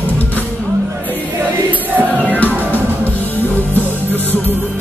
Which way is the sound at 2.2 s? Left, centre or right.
Left.